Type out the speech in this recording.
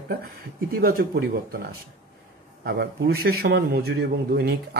একটা ইতিবাচক পরিবর্তন আসে। আবার পুরুষের সমান মজুরি এবং দৈনিক